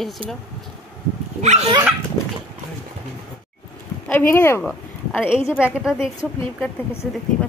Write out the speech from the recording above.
এসেছিলো, এই ভেঙে যাবো। আর এই যে প্যাকেটটা দেখছো ফ্লিপকার্ট থেকে এসে দেখতেই পাচ্ছ।